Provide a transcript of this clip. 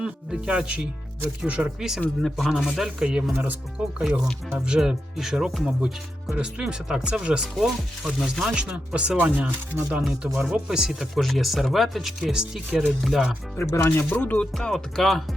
Дитячий Blackview Shark 8, непогана моделька, є в мене розпаковка його. Вже більше року, мабуть, користуємося. Так, це вже скло, однозначно. Посилання на даний товар в описі, також є серветочки, стікери для прибирання бруду та отака